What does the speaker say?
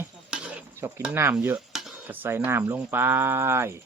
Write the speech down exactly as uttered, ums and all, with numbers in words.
ชอบกินน้ำเยอะก็ใส่น้ำลงไป